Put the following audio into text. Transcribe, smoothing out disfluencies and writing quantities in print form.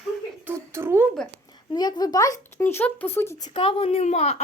Тут труби. Ну, як ви бачите, тут нічого по суті цікавого нема.